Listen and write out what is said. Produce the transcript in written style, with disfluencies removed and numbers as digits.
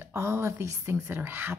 All of these things that are happening.